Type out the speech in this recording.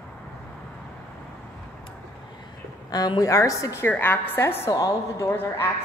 We are secure access, so all of the doors are access.